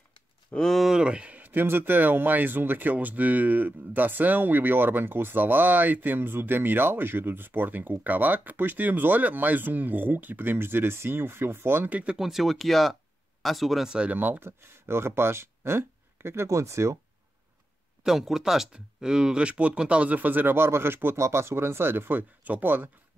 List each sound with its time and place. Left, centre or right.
0.7 s a sound: centre
0.9 s a sound: right
1.4 s speech: right
11.9 s speech: right
12.2 s speech: centre
14.1 s speech: right
18.0 s speech: centre; by 20.5 s right
20.5 s speech: right
21.2 s speech: right
22.4 s speech: right